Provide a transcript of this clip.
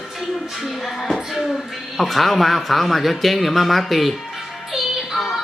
เอาขาออกมาเอาขาออกมาเดี๋ยวเจ๊งเดี๋ยวมามาตี